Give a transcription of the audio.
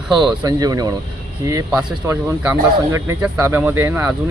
हो, संजीवनी म्हणून. ही 65 वर्षापासून कामगार संघटनेच्याच ताब्यामध्ये आहे ना अजून.